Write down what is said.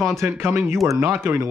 Content coming you are not going to